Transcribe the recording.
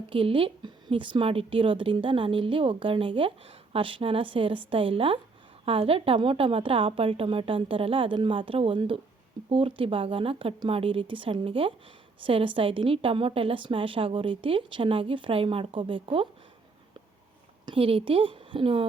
ಇಲ್ಲಿ ಮಿಕ್ಸ್ ಮಾಡಿಟ್ಟಿರೋದ್ರಿಂದ ನಾನಿಲ್ಲಿ ಒಗ್ಗರಣೆಗೆ ಅರಿಶಿಣನ ಸೇರಿಸ್ತಾ ಇಲ್ಲ. ಆದರೆ ಟೊಮೊಟೊ ಮಾತ್ರ ಆಪಲ್ ಟೊಮೆಟೊ ಅಂತಾರಲ್ಲ, ಅದನ್ನು ಮಾತ್ರ ಒಂದು ಪೂರ್ತಿ ಭಾಗನ ಕಟ್ ಮಾಡಿ ಈ ರೀತಿ ಸಣ್ಣಗೆ ಸೇರಿಸ್ತಾ ಇದ್ದೀನಿ. ಟೊಮೊಟೊ ಎಲ್ಲ ಸ್ಮ್ಯಾಶ್ ಆಗೋ ರೀತಿ ಚೆನ್ನಾಗಿ ಫ್ರೈ ಮಾಡ್ಕೋಬೇಕು. ಈ ರೀತಿ.